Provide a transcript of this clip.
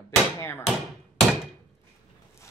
A big hammer.